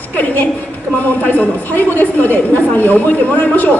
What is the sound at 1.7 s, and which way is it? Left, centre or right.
A woman's voice, left.